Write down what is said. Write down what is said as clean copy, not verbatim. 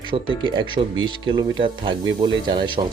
100 থেকে 120 কিলোমিটার থাকবে বলে জানায় সংস্থা।